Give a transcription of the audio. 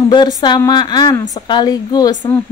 Bersamaan sekaligus.